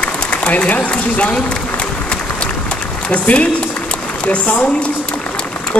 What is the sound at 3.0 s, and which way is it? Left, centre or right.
A woman's voice, left.